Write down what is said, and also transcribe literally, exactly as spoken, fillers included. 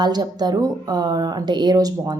వాళ్ళు చెప్తారు అంటే ఏ రోజు బాగుంది.